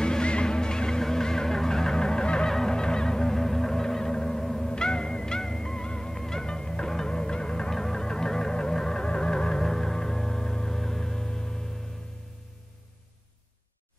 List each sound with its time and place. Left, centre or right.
0.0 s music: left
2.5 s honk: centre
5.4 s music: centre